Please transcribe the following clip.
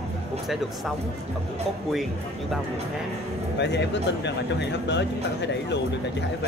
cũng sẽ được sống và cũng có quyền như bao người khác. Vậy thì em có tin rằng là trong thời gian sắp tới chúng ta có thể đẩy lùi được đại dịch HIV?